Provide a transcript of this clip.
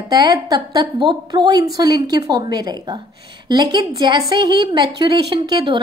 है तब तक वो प्रो इंसुलिन की फॉर्म में रहेगा, लेकिन जैसे ही मैच्योरेशन के दौरान।